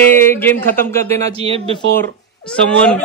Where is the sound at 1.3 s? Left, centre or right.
Centre.